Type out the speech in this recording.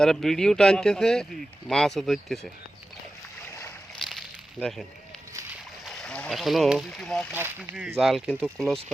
তারা ভিডিও টানতেছে, মাছও ধরতেছে। দেখেন এখনো জাল কিন্তু ক্লোজ।